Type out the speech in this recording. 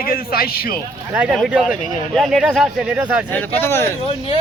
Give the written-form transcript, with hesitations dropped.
KG 400। না, এটা video, এটা নেটা ছাড়ছে, নেটা ছাড়ছে। কত করে?